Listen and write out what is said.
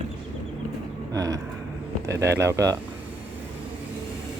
แต่ได้แล้วก็